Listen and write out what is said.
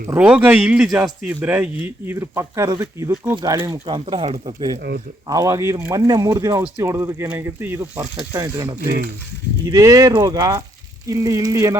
ರೋಗ ಇಲ್ಲಿ ಜಾಸ್ತಿ ಇದ್ರೆ ಇದ್ರ ಪಕ್ಕ ಇರೋದಕ್ಕೆ ಇದಕ್ಕೂ ಗಾಳಿ ಮುಖಾಂತರ ಹರಡ್ತತೆ. ಆವಾಗ ಇದು ಮೊನ್ನೆ 3 ದಿನ ಔಷಧಿ ಹೊಡೆದಕ್ಕೆ ಏನಾಗೈತಿ, ಇದು ಪರ್ಫೆಕ್ಟ್ ಆಗಿ ನಿಂತ್ಕೊಂಡತಿ. ಇದೇ ರೋಗ ಇಲ್ಲಿ ಇಲ್ಲಿ.